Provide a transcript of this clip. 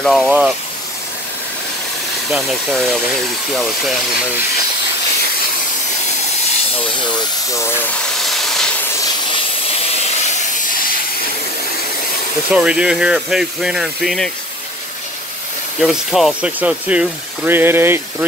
It all up. Done this area over here. You can see all the sand removed. And over here where it's still in. That's what we do here at PaveCleaner in Phoenix. Give us a call, 602-388-3.